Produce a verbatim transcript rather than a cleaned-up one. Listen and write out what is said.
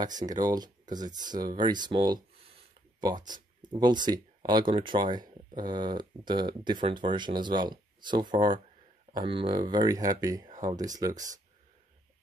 Relaxing at all because it's uh, very small, but we'll see. I'm gonna try uh, the different version as well. So far, I'm uh, very happy how this looks.